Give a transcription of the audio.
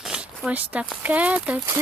Ось таке, таке.